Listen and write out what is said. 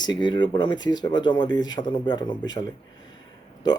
সিকিউরিটির উপর আমি থিসিস পেপার জমা দিয়েছি 97-98 সালে। তো।